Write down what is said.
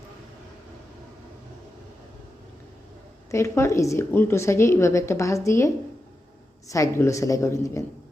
তো এরপর এই যে উল্টো সাইডে এভাবে একটা ভাঁজ দিয়ে সাইডগুলো সেলাই করে নেবেন।